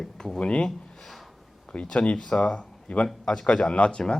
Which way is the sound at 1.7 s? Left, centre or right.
Left.